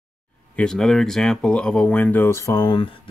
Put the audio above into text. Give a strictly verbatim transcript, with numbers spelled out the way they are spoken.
Here's another example of a Windows phone.